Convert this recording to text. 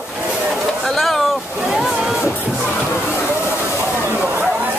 Hello.